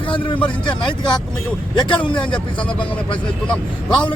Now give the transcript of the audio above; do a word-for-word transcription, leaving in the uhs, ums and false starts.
గాంధీని విమర్శించే నైతిక హక్కు మీకు ఎక్కడ ఉంది అని చెప్పి ఈ సందర్భంగా మేము ప్రశ్నిస్తున్నాం. రాహుల్.